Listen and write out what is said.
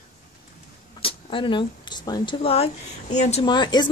I don't know, just wanted to vlog. And tomorrow is